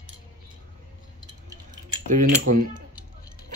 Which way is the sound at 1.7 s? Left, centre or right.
Right.